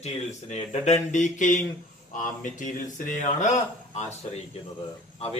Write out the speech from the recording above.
മെറ്റീരിയൽസിനെ, dead and decaying മെറ്റീരിയൽസിനെയാണ് ആശ്രയിക്കുന്നത്. അവ.